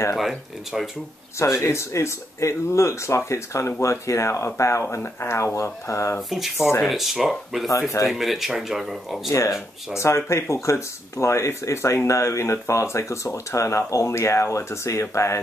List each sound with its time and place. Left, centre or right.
0.1 s speech: centre
1.4 s speech: left
6.3 s speech: centre
9.9 s speech: left